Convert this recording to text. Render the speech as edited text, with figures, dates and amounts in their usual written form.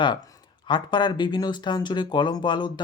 আটপাড়ার বিভিন্ন স্থান জুড়ে কলম্বো আলুর।